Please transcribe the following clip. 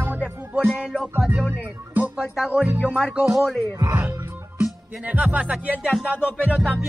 De fútbol en los patrones, os falta gol y yo marco goles. Tiene gafas aquí el de al lado, pero también.